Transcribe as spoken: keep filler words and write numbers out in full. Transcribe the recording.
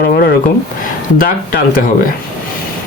বরাবর এরকম দাগ টানতে হবে।